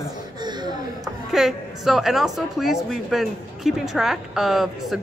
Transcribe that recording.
Okay, so, and also please, we've been keeping track of